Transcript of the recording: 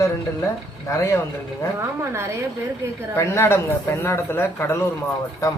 ரெண்டு இல்ல, நிறைய வந்திருக்குங்க. ஆமா, நிறைய பேர் கேக்குறாங்க. பெண்ணாடம்ங்க. பெண்ணாடத்துல கடலூர் மாவட்டம்.